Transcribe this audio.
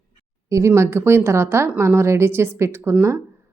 ఇవి మగ్గిపోయిన తర్వాత మనం రెడీ చేసి పెట్టుకున్న.